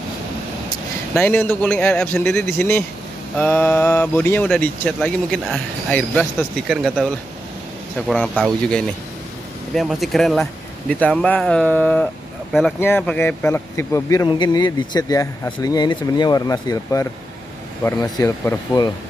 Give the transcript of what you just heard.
Nah, ini untuk Wuling RF sendiri di sini bodinya udah dicat lagi, mungkin airbrush atau stiker, nggak tahu lah. Saya kurang tahu juga ini. Tapi yang pasti keren lah. Ditambah peleknya pakai pelek tipe bir, mungkin ini dicat ya. Aslinya ini sebenarnya warna silver, warna silver full.